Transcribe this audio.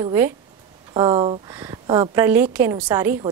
हुए प्रलेख के अनुसार ही होता।